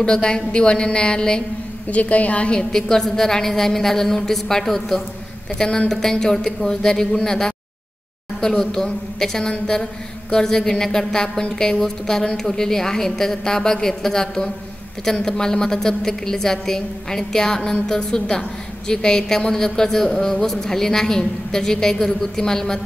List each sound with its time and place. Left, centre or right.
0.0 s a woman's voice: centre
1.9 s a woman's voice: left
2.5 s a woman's voice: centre